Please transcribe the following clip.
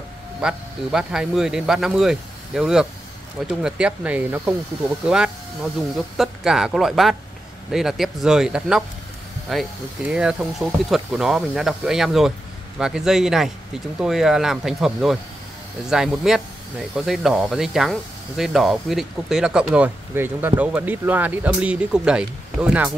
Bát từ bát 20 đến bát 50 đều được. Nói chung là tép này nó không phụ thuộc vào cơ bát, nó dùng cho tất cả các loại bát. Đây là tép rời đặt nóc. Đấy, cái thông số kỹ thuật của nó mình đã đọc cho anh em rồi. Và cái dây này thì chúng tôi làm thành phẩm rồi, dài 1 mét. Này, có dây đỏ và dây trắng. Dây đỏ quy định quốc tế là cộng rồi. Về chúng ta đấu vào đít loa, đít âm ly, đít cục đẩy, đôi nào cũng.